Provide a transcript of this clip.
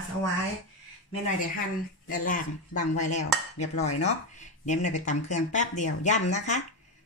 สวายแม่น้อยได้หั่นและล้างบังไว้แล้ว เรียบร้อยเนาะ เดี๋ยวแม่น้อยไปตำเครื่องแป๊บเดียว ย้ำนะคะ